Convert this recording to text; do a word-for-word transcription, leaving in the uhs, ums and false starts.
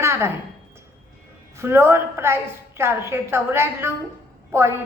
आहे. Floor price चारशे चौऱ्याण्णव पॉईंट.